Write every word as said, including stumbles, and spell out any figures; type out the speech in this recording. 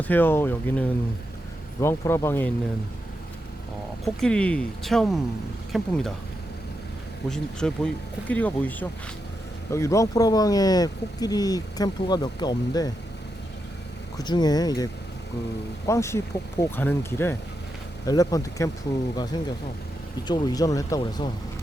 안녕하세요. 여기는 루앙프라방에 있는 어, 코끼리 체험 캠프입니다. 보신 저희 보이 코끼리가 보이시죠? 여기 루앙프라방에 코끼리 캠프가 몇 개 없는데 그 중에 이제 그 꽝시 폭포 가는 길에 elephant camp가 생겨서 이쪽으로 이전을 했다고 그래서.